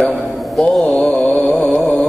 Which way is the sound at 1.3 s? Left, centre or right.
Left.